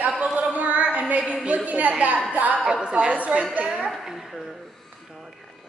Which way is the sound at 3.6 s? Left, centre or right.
Right.